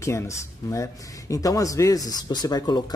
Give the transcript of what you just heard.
Pequenas, né? Então, às vezes, você vai colocar